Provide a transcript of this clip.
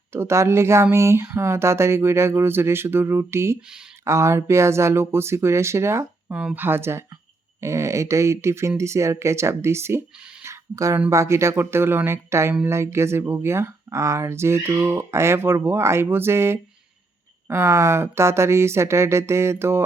তো তার লেগে আমি তাড়াতাড়ি কইরা গরু জুড়ে শুধু রুটি আর পেঁয়াজ আলু কুচি কইরা সেরা ভাজা, এটাই টিফিন দিছি আর কেচাপ দিছি, কারণ বাকিটা করতে গেলে অনেক টাইম লাগিয়ে যাব গিয়া। আর যেহেতু আয়া পড়বো, আইবো যে তাড়াতাড়ি স্যাটারডেতে তো।